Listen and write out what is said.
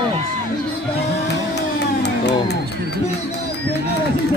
Ito.